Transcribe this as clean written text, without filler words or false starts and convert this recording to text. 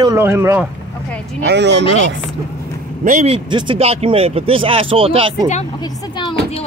Don't know him at all. Okay, do you need I don't know him at all. Maybe just to document it, but this asshole attacked me. Sit down? Okay, just sit down. We'll deal with